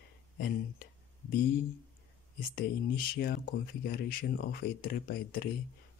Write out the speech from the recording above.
And B is the initial configuration of a 3 by 3.